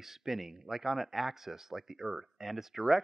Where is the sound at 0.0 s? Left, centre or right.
Centre.